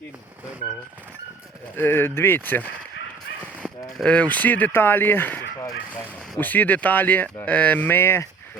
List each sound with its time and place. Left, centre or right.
1.7 s speech: left
4.0 s speech: left
6.4 s speech: left
7.9 s speech: left